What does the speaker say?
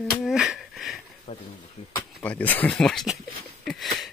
Пойдем пошли.